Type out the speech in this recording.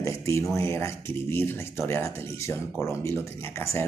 Destino era escribir la historia de la televisión en Colombia y lo tenía que hacer.